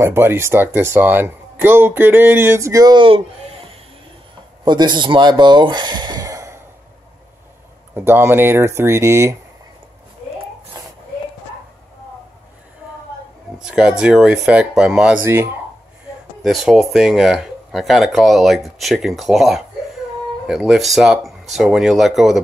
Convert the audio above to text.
My buddy stuck this on. Go Canadians, go! But this is my bow, a Dominator 3D. It's got zero effect by Mozzie. This whole thing, I kind of call it like the chicken claw. It lifts up, so when you let go of the